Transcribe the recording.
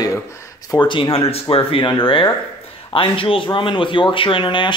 It's 1,400 square feet under air. I'm Jules Roman with Yorkshire International.